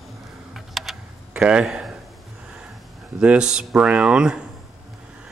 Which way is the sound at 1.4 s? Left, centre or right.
Centre.